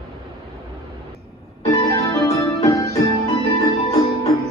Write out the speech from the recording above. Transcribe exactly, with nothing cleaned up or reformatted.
(no speech)